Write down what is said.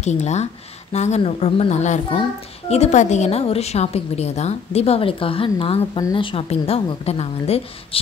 இருக்கீங்களா? நாங்கள் ரொம்ப நல்லா இருக்கோம். இது பார்த்திங்கன்னா ஒரு ஷாப்பிங் வீடியோ தான். தீபாவளிக்காக நாங்கள் பண்ண ஷாப்பிங் தான் உங்கள்கிட்ட நான் வந்து.